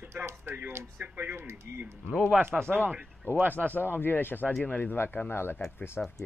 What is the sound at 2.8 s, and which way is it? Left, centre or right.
Speech, right.